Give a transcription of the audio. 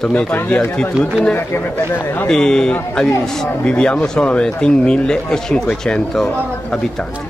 Metri di altitudine e viviamo solamente in 1500 abitanti.